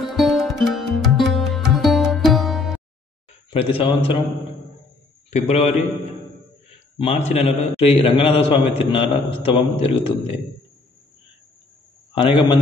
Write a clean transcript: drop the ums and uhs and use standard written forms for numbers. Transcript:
ప్రతి సంవత్సరం ఫిబ్రవరి, మార్చి నెలలో శ్రీ రంగనాథ స్వామి తిరునాళ్ళ ఉత్సవం జరుగుతుంది. అనేక మంది.